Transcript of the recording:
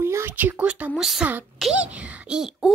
Hola chicos, estamos aquí y